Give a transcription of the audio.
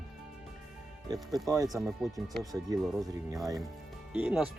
Як впитається, ми потім це все діло розрівняємо. І наступне.